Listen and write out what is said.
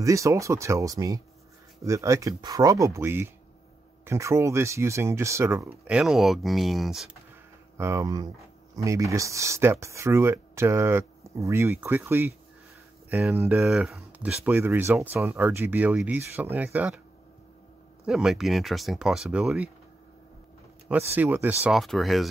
This also tells me that I could probably control this using just sort of analog means. Maybe just step through it really quickly and display the results on RGB LEDs or something like that. That might be an interesting possibility. Let's see what this software has.